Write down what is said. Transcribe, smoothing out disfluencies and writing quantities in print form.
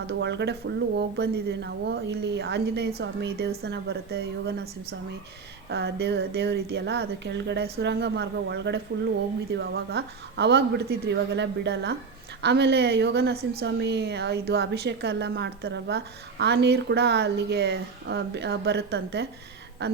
ಅದು ಒಳಗಡೆ ಫುಲ್ಲು ಹೋಗಿ ಬಂದಿದ್ವಿ ನಾವು. ಇಲ್ಲಿ ಆಂಜನೇಯ ಸ್ವಾಮಿ ದೇವಸ್ಥಾನ ಬರುತ್ತೆ, ಯೋಗ ನರಸಿಂಹ ಸ್ವಾಮಿ ದೇವ್ರು ಇದೆಯಲ್ಲ, ಅದ್ರ ಕೆಳಗಡೆ ಸುರಂಗ ಮಾರ್ಗ ಒಳಗಡೆ ಫುಲ್ಲು ಹೋಗಿದ್ದೀವಿ. ಅವಾಗ ಬಿಡ್ತಿದ್ರು, ಇವಾಗೆಲ್ಲ ಬಿಡಲ್ಲ. ಆಮೇಲೆ ಯೋಗ ನರಸಿಂಹ ಸ್ವಾಮಿ ಇದು ಅಭಿಷೇಕ ಎಲ್ಲ ಮಾಡ್ತಾರಲ್ವ, ಆ ನೀರು ಕೂಡ ಅಲ್ಲಿಗೆ ಬರುತ್ತಂತೆ.